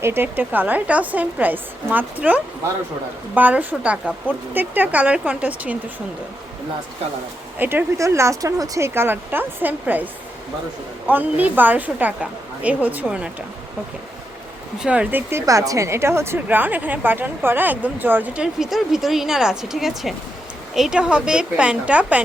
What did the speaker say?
এটা একটা কালার, এটাও সেম প্রাইস, মাত্র 1200 টাকা। 1200 টাকা। প্রত্যেকটা কালার কন্ট্রাস্ট কিন্তু সুন্দর। Last colour. এটার ভিতর লাস্ট ওয়ান হচ্ছে এই কালারটা, সেম প্রাইস। 1200 টাকা। অনলি 1200 টাকা। এই হচ্ছে ওড়নাটা। ওকে শিওর, দেখতেই পাচ্ছেন এটা হচ্ছে গ্রাউন্ড, এখানে বাটন করা, একদম জর্জেটের ভিতর, ভিতরে ইনার আছে, ঠিক আছে। এইটা হবে প্যান্টটা।